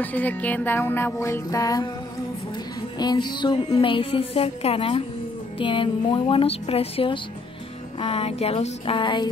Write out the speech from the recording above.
Si se quieren dar una vuelta en su Macy's cercana, tienen muy buenos precios. Ya los hay.